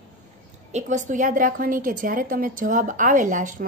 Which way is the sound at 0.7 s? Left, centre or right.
Right.